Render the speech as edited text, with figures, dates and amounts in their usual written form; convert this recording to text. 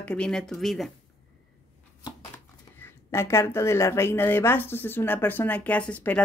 Que viene a tu vida. La carta de la Reina de Bastos es una persona que has esperado.